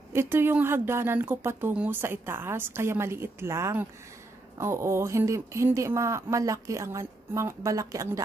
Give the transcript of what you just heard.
Ito yung hagdanan ko patungo sa itaas, kaya maliit lang. Oo, hindi malaki ang.